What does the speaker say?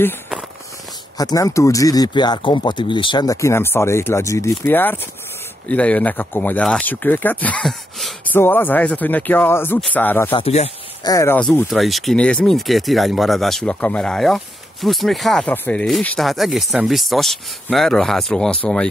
Hát nem túl GDPR kompatibilisen, de ki nem szarja itt le a GDPR-t. Ide jönnek, akkor majd elássuk őket. Szóval az a helyzet, hogy neki az utcára, tehát ugye erre az útra is kinéz, mindkét irányba ráadásul a kamerája, plusz még hátrafelé is, tehát egészen biztos, na erről a házról van szó, amelyik.